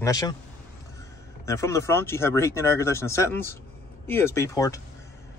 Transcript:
Ignition. Now from the front you have your heating and air conditioning settings, USB port,